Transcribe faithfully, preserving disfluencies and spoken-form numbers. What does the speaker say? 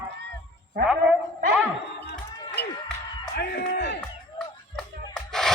สองหนึ่งไป